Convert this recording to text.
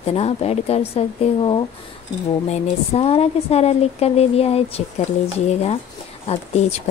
जितना आप ऐड कर सकते हो वो मैंने सारा के सारा लिख कर दे दिया है, चेक कर लीजिएगा। अब तेज।